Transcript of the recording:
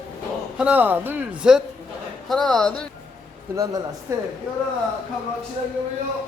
하나, 둘, 셋. 하나, 둘. 들락날락 스텝 뛰어라. 카브 확실하게 올려.